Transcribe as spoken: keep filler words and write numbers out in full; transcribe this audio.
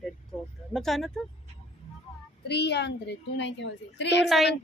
Cotton. Magkano to? three hundred, two ninety wholesale. three X. two ninety.